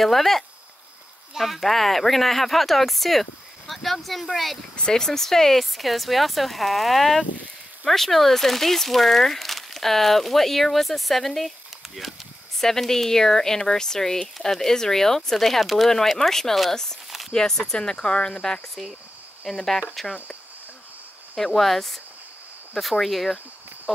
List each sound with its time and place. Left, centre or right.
0.0 s speech: centre
4.7 s speech: centre
21.5 s speech: centre